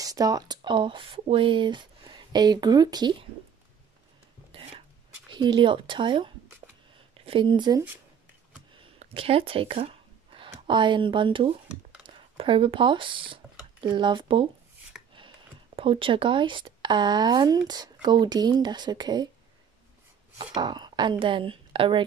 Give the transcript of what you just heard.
Start off with a Grookey, Helioptile, Finzen, Caretaker, Iron Bundle, Probopass, Love Ball, Poltergeist, and Goldeen, that's okay. And then a